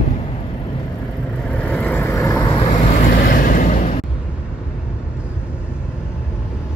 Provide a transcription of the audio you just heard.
(no speech)